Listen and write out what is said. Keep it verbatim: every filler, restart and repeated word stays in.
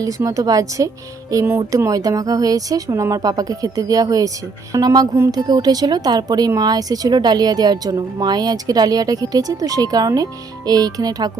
মতো বাজছে। এই মুহূর্তে ময়দা মাখা হয়েছে, সোনামার পাপাকে খেতে দেওয়া হয়েছে। সোনামা ঘুম থেকে উঠেছিল, তারপরেই মা এসেছিল ডালিয়া দেওয়ার জন্য। মাই আজকে ডালিয়াটা খেটেছে, তো সেই কারণে এইখানে ঠাকুর।